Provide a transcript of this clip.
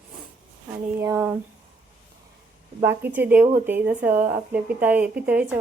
आणि बाकीचे देव होते, जसं आपले पितळेच्या.